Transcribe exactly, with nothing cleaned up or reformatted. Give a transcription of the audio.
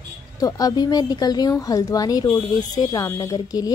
तो अभी मैं निकल रही हूँ हल्द्वानी रोडवेज से रामनगर के लिए।